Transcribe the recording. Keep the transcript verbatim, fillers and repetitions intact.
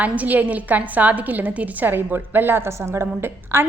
അഞ്ജലിയായി നിൽക്കാൻ സാധിക്കില്ലെന്ന് തിരിച്ചറിയുമ്പോൾ വല്ലാത്ത സങ്കടമുണ്ട്.